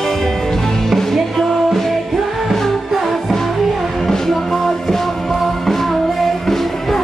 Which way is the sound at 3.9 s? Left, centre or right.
Centre.